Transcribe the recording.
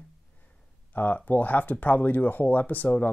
We'll have to probably do a whole episode on